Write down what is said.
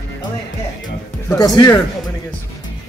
Because here, I'm gonna guess.